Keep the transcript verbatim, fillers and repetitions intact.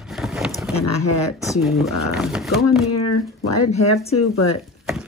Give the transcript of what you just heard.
And I had to uh, go in there. Well, I didn't have to, but